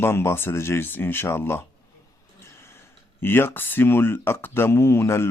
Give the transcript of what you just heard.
Bahsedeceğiz inşallah. Yaksimul akdamûnel.